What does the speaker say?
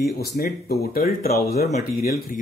उसने total trouser material.